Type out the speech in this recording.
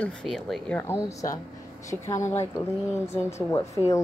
Feel it your own self. She kind of like leans into what feels.